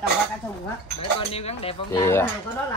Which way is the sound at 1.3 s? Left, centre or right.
Centre.